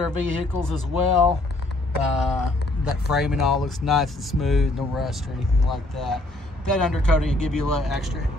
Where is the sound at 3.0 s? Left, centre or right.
Centre.